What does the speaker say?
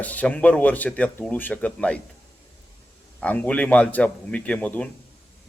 100 वर्ष त्या तोडू शकत नाहीत. अंगुलीमालच्या भूमिकेमधून.